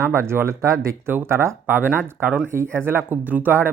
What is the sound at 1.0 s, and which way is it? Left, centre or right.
Speech, right.